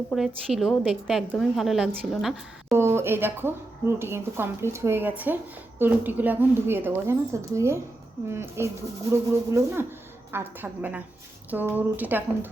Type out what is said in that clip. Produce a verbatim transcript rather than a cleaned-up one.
উপরে ছিল, দেখতে একদমই ভালো লাগছিল না। তো এই দেখো রুটি কিন্তু কমপ্লিট হয়ে গেছে। তো রুটিগুলো এখন ধুয়ে দেবো, জানো তো, ধুয়ে এই গুঁড়ো গুঁড়োগুলো না আর থাকবে না। তো রুটিটা এখন।